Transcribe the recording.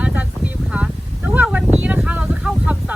อาจารย์สตีฟคะแต่ว่าวันนี้นะคะเราจะเข้าคำสา